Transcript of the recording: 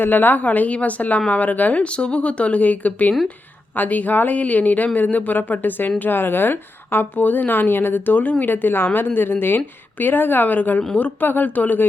ஸல்லல்லாஹு அலைஹி வஸல்லம் அவர்கள் சுபுஹு தொழுகைக்கு பின் அதிகாலையில் என்னிடமிருந்து புறப்பட்டு சென்றார்கள். அப்போது நான் எனது தொழுமிடத்தில் அமர்ந்திருந்தேன். பிறகு அவர்கள் முற்பகல் தொழுகை.